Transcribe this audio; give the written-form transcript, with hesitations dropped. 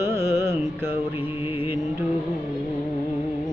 engkau rindu.